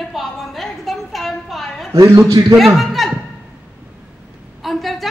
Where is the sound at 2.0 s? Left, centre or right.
Right.